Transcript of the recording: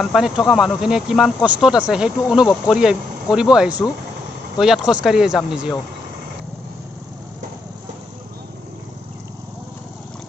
বানপানীত থকা মানুহখিনিয়ে কিমান কষ্টত আছে সেইটো অনুভৱ কৰিব আহিছোঁ। তো ইয়াত খোজকাঢ়িয়ে যাম নিজেও।